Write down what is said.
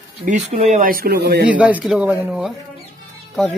20 kilo या 22 kilo का वजन होगा। 20-22 किलो का वजन होगा। काफ़ी।